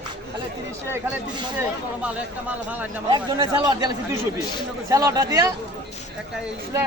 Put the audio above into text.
খালি 30-এ, খালি 30-এ। একজনের সালোয়ার দিয়ে 200 পিস সালোয়ারটা দিয়া।